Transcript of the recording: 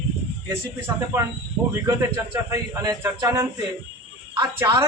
ACP સાથે પણ બહુ વિગતે ચર્ચા થઈ અને ચર્ચાના અંતે આ ચાર.